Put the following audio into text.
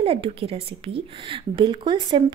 लड्डू की रेसिपी बिल्कुल सिंपल।